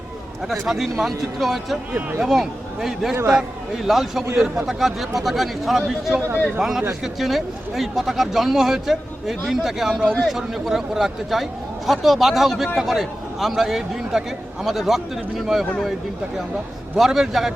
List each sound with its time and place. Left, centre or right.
0.7 s a man's voice: centre
1.9 s speech: right
2.2 s a man's voice: centre
17.0 s a man's voice: centre